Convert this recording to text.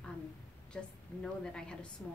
Just know that I had a small